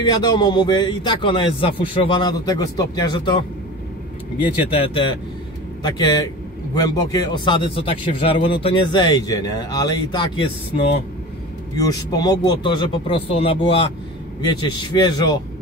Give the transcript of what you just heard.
Wiadomo, mówię, i tak ona jest zafuszrowana do tego stopnia, że to, wiecie, te takie głębokie osady, co tak się wżarło, no to nie zejdzie, nie? Ale i tak jest, no, już pomogło to, że po prostu ona była, wiecie, świeżo